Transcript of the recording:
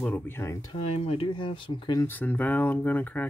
A little behind time. I do have some Crimson Vow I'm going to crack.